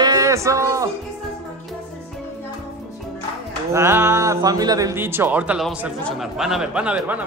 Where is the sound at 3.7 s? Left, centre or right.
Centre.